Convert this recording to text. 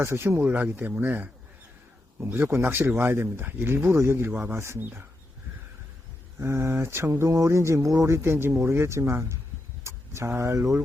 휴무를 하기 때문에 무조건 낚시를 와야 됩니다. 일부러 여기를 와봤습니다. 청둥오리인지 물오리대인지 모르겠지만 잘 놀고.